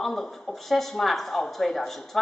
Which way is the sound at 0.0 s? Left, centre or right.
Centre.